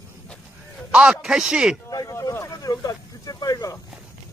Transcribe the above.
아, 캐시. 야, 이거 저거 찍어줘, 여기다. 교체 빨가.